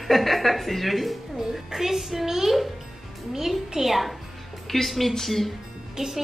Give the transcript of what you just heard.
C'est joli. Oui. Kusmi Miltea. Kusmi Tea.